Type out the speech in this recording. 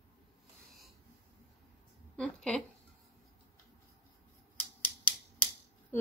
Okay.